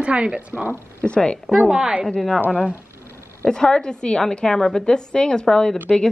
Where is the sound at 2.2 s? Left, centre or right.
Centre.